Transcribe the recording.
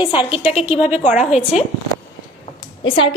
এই সার্কিটটাকে কিভাবে করা হয়েছে। এই সার্কিট।